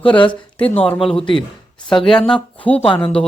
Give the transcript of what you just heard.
लवकरच ते नॉर्मल होतील. सगळ्यांना खूप आनंद होतो.